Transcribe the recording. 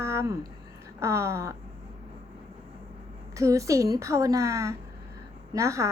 ม ถือศีลภาวนา นะคะ